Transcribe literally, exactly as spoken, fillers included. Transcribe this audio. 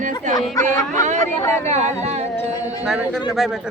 Bye bye कर ना, bye bye कर.